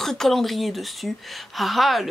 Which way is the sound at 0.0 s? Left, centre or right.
Centre.